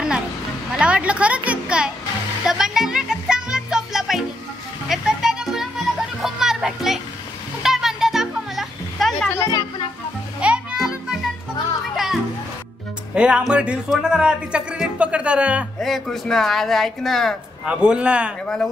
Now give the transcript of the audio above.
मला वाटलं खरंच एक काय. तर बंडाला का चांगलाच चोपला पाहिजे. एक तर त्याच्यामुळे मला घरी खूप मार भेटलाय. कुठे आहे बंड्या, दाखव मला. चल चला रे आपण आपला. ए, मी आलो बंडाला बघून, तुम्ही खेळा. ए अमर, ढील सोड ना जरा, ती चक्री नीट पकड जरा. ए कृष्णा, अरे ऐक ना. हा, बोल ना. अरे मला.